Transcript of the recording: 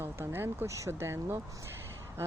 Салтаненко щоденно.